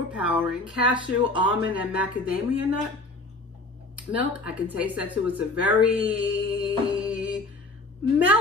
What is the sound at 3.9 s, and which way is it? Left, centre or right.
Speech, centre.